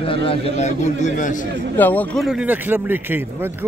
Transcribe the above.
الراجل الله يقول دوي ماشي. لا وقولوا لنا كلام اللي كاين ما.